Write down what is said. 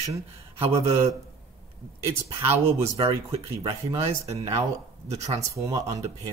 However, its power was very quickly recognized, and now the transformer underpins